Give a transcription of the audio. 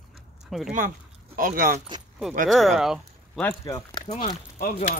Look at her. Come on. All gone. Good Let's go. girl. Let's go. Come on. All gone.